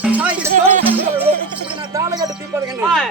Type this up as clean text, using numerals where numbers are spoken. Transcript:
நான் தாளகட்டு தீப்பதுங்கண்ணா.